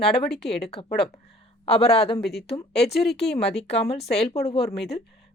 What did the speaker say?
நடவடிக்கை எடுக்கப்படும். அபராதம் விதித்தும் எச்சரிக்கையை மதிக்காமல் செயல்படுவோர் மீது